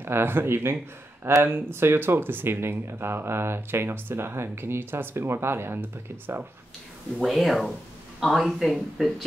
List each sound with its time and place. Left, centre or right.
0.0 s speech: right
7.2 s speech: centre